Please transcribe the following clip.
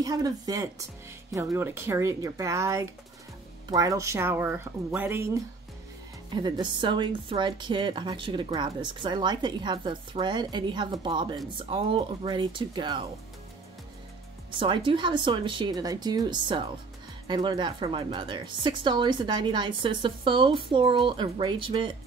You have an event, you know, you want to carry it in your bag, bridal shower, wedding, and then the sewing thread kit. I'm actually going to grab this because I like that you have the thread and you have the bobbins all ready to go. So I do have a sewing machine and I do sew. I learned that from my mother. $6.99, the faux floral arrangement.